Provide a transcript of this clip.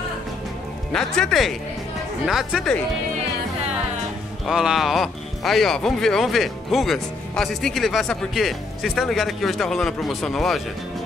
Not today. Not today. Olha lá, ó. Aí, ó, vamos ver, vamos ver. Rugas. Ó, vocês têm que levar, sabe por quê? Vocês estão ligados que hoje tá rolando a promoção na loja?